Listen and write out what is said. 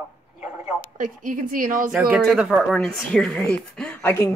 Like, you can see in all its glory. Now get to the part when it's ear rape. I can.